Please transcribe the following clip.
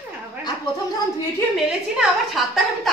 আর প্রথম যখন ধুয়ে টুয়ে মেলেছি না, আমার ছাদটা আমি।